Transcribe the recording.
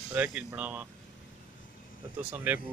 سرائیکی اچ بݨاواں۔ تاں تساں میکوں۔